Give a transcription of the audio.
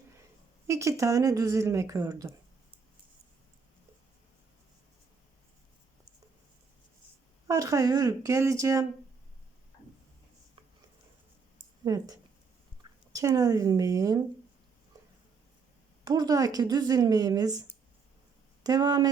2 tane düz ilmek ördüm. Arkayı örüp geleceğim. Evet. Kenar ilmeğim. Buradaki düz ilmeğimiz devam.